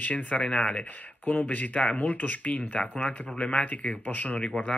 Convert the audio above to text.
Insufficienza renale, con obesità molto spinta, con altre problematiche che possono riguardare.